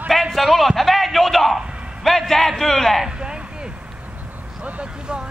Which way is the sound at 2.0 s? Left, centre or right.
Centre.